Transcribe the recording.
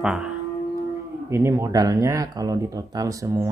Ini modalnya kalau di total semua.